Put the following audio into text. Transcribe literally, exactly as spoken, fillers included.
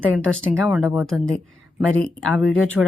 ఇంట్రెస్టింగ్గా ఉండబోతుంది. మరి ఆ వీడియో చూడ.